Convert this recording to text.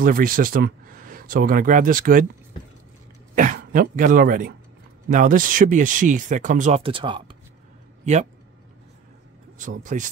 Delivery system. So we're going to grab this good. Yep, got it already. Now this should be a sheath that comes off the top. Yep. So I'll place